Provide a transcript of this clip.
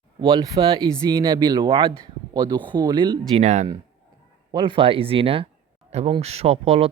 ওয়াল ফাইজিনা বিল ওয়াদ ওয়া দুখুলিল জিনান। ওয়াল ফাইজিনা এবং সফলতা।